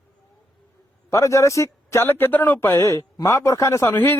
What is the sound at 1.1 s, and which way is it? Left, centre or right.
Speech, left.